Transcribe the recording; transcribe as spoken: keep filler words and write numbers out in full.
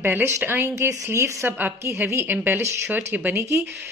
Embellished आएंगे, sleeve सब आपकी heavy embellished shirt ये बनेगी।